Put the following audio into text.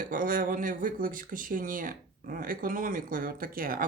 Але вони викликані економікою таке.